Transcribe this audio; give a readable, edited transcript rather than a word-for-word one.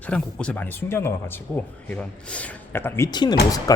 차량 곳곳에 많이 숨겨 넣어가지고 이런 약간 위트 있는 모습까지.